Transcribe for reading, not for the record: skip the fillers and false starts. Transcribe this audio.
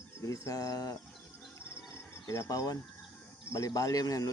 Diri sa Kidapawan. Bali-bali man.